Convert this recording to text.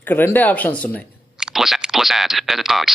ఇక్కడ రెండే ఆప్షన్స్ ఉన్నాయి. Plus add. Edit box.